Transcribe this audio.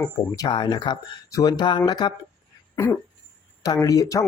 ผมชายนะครับ ส่วนทางนะครับ ทางช่อง